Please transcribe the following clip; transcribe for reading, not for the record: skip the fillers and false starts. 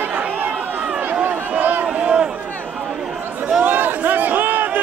На сходи!